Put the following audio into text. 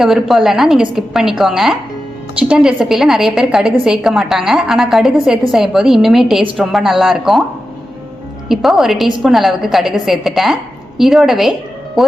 விருப்பம் இல்லைன்னா நீங்கள் ஸ்கிப் பண்ணிக்கோங்க. சிக்கன் ரெசிபியில் நிறைய பேர் கடுகு சேர்க்க மாட்டாங்க. ஆனால் கடுகு சேர்த்து செய்யும்போது இன்னுமே டேஸ்ட் ரொம்ப நல்லாயிருக்கும். இப்போ ஒரு டீஸ்பூன் அளவுக்கு கடுகு சேர்த்துட்டேன். இதோடவே ஒரு